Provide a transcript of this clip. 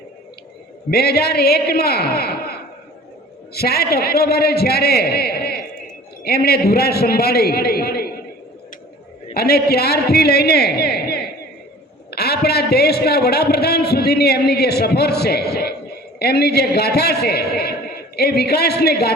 2001માં 7 ઓક્ટોબરે જ્યારે એમણે ધુરા સંભાળી અને ત્યારથી લઈને આપણા દેશના વડાપ્રધાન સુધીની એમની જે સફર છે, એમની જે ગાથા છે, એ વિકાસની ગાથા.